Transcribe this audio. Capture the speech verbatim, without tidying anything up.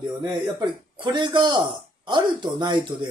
だよね。やっぱりこれがあるとないとで。